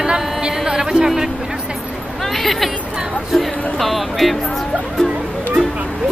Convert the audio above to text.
Birine araba çarparak ölürsek. Tamam, benim.